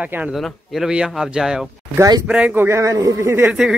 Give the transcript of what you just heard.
क्या आने दो ना। ये लो भैया आप जाए आओ। गाइस प्रैंक हो गया, मैंने इतनी देर से।